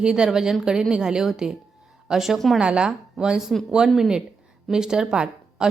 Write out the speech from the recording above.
दरवाजांकडे निघाले होते. अशोक म्हणाला, "One minute, Mister Parth."